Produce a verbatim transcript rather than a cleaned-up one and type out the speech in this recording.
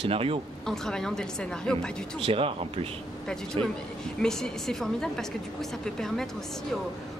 Scénario. En travaillant dès le scénario, mmh. Pas du tout. C'est rare en plus. Pas du tout. Mais, mais c'est formidable parce que du coup, ça peut permettre aussi aux,